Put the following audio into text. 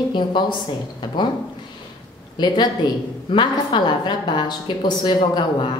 Qual o certo, tá bom? Letra D. Marca a palavra abaixo que possui a vogal A.